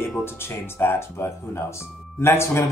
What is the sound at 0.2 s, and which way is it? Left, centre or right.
A man's voice, left.